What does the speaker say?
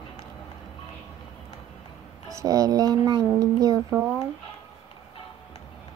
Şöyle hemen gidiyorum.